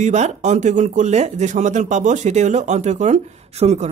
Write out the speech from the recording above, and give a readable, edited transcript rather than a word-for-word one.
দুইবার অন্তরীকরণ করলে যে সমাধান পাবো সেটাই হলো অন্তরীকরণ সমীকরণ।